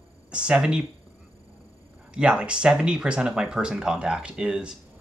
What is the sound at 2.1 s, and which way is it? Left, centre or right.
Speech, centre.